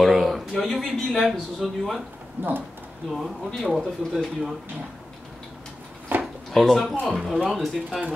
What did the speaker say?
Your UVB lamp is also new one? No. No, only your water filter is new one. Yeah. How long? Somewhere around the same time.